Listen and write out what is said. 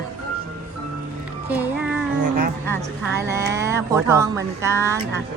โอเคยัง อ่ะสุดท้ายแล้วโพธิ์ทองเหมือนกันอ่ะ